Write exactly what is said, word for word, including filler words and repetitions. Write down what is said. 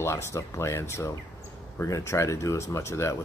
A lot of stuff planned, so we're gonna try to do as much of that with.